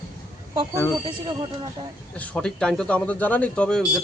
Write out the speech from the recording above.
কখন ঘটেছিল ঘটনাটা? সঠিক টাইমটা তো আমাদের জানা নেই, তবে যেটা।